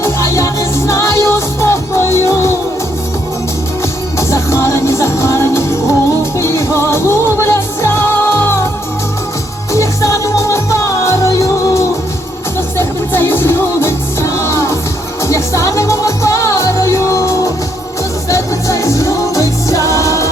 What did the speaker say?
А я не знаю спокою. Захарані, захарані, голуби голубляться, як станемо ми парою, то серце і злюбиться, як станемо ми парою, то серце і злюбиться.